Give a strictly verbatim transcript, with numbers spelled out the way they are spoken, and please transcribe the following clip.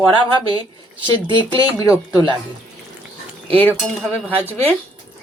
কড়াভাবে সে দেখলেই বিরক্ত লাগে। এরকমভাবে ভাজবে।